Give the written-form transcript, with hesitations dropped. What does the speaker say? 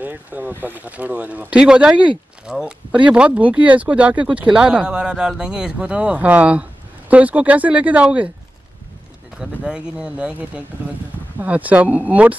ठीक हो जाएगी। और ये बहुत भूखी है, इसको जाके कुछ खिलाना। डाल देंगे इसको तो। हाँ, तो इसको कैसे लेके जाओगे? चल जाएगी, नहीं लाएंगे ट्रैक्टर वैक्टर। अच्छा, मोटर।